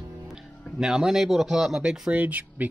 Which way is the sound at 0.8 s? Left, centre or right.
Centre.